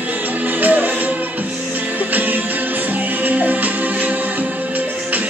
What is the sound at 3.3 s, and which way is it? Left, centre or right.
Music, right.